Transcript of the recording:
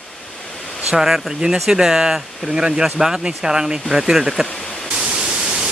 Suara air terjunnya sih udah kedengeran jelas banget nih sekarang nih. Berarti udah deket.